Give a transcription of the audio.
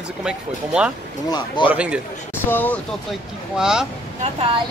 E como é que foi. Vamos lá? Vamos lá, bora vender. Pessoal, eu tô aqui com a Natália.